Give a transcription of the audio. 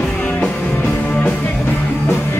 (no speech)